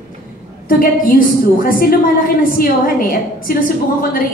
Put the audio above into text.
To get used to. Kasi lumalaki na si Johan eh. At sinusubukan ko na rin.